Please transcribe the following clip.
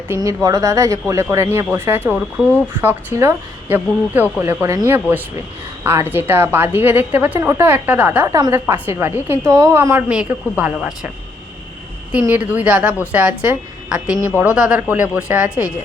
তিন্নির বড় দাদা যে কোলে করে নিয়ে বসে আছে, ওর খুব শখ ছিল যে বুনুকে ও কোলে করে নিয়ে বসবে। আর যেটা বাঁদিকে দেখতে পাচ্ছেন ওটাও একটা দাদা, ওটা আমাদের পাশের বাড়ি, কিন্তু ও আমার মেয়েকে খুব ভালোবাসে। তিন্নির দুই দাদা বসে আছে আর তিন্নি বড় দাদার কোলে বসে আছে। এই যে।